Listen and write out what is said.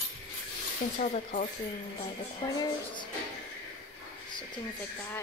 You can tell the caulking by the corners, so things like that.